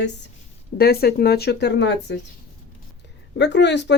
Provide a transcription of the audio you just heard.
Десь 10 на 14. Викрою з.